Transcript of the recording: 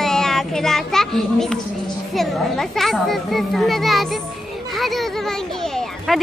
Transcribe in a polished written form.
Arkadaşlar biz şimdi masal sofrasına geldik. Hadi o zaman giyelim. Hadi.